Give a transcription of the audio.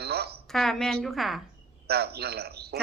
เนาะ ค่ะ แม่นอยู่ค่ะ ครับ นั่นแหละ ผม